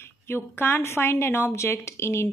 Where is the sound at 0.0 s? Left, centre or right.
Left.